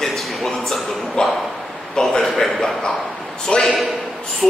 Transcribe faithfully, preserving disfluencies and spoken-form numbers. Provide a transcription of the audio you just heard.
腺肌瘤或者整个乳管都会被污染到，所以。所